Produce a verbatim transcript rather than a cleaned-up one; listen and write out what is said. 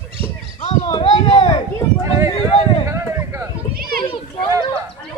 ¡Vamos, dale! Dale, dale, dale, Benja.